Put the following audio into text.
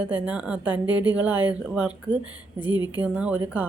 തന്നെ തന്റേടികളായവർക്ക് ജീവിക്കുന്ന ഒരു.